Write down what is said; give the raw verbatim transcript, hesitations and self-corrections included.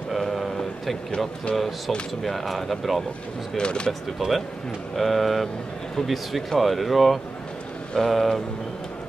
Eh, tenker at eh, sånn som jeg er, er bra nok, og så skal jeg gjøre det beste ut av det. Eh, for hvis vi klarer å eh,